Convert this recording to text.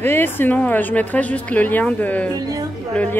Sinon, je mettrai juste le lien.